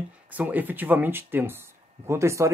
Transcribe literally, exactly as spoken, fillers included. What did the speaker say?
que são efetivamente tensos. Enquanto a história